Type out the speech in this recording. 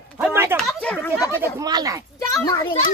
है मैडम, देख माल है। मारेंगे।